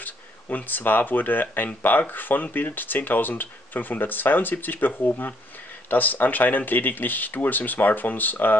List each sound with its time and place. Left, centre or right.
0.0 s speech: left